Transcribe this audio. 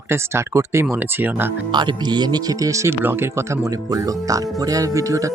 Start করতেই মনে ছিল না, আর বিরিয়ানি খেতে এসে ব্লগের কথা মনে পড়লো, তারপরে আর ভিডিওটা।